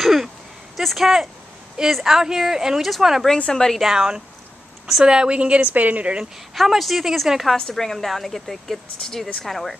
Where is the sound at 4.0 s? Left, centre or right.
Right.